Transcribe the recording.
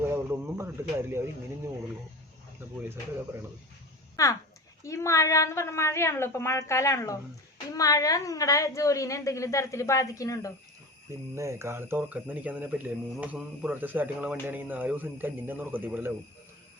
അവരോടൊന്നും പറഞ്ഞിട്ട് കാര്യമില്ല, അവരിങ്ങനെ തന്നെ ഓടുള്ളൂ. പോലീസുകാരൊക്കെ പറയണത്. ഈ മഴ എന്ന് പറഞ്ഞ മഴയാണല്ലോ, ഇപ്പൊ മഴക്കാലാണല്ലോ. ഈ മഴ നിങ്ങളുടെ ജോലിനെ എന്തെങ്കിലും തരത്തിൽ ബാധിക്കുന്നുണ്ടോ? പിന്നെ കാലത്ത് ഉറക്കത്തിന് എനിക്കാൻ തന്നെ പറ്റില്ല. 3 ദിവസം പുലർച്ചെ സ്റ്റാർട്ടിങ്ങുള്ള വണ്ടിയാണെങ്കിൽ 4 ദിവസം എനിക്ക് 5-ന്റെ അന്ന് ഉറക്കത്തിൽ പെടലാവും.